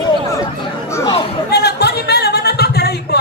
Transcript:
Mele gbɔnyi mele be ne tɔ te ɖe yi gbɔa.